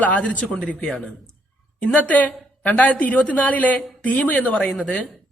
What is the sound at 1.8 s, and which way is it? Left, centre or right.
A woman's voice, left.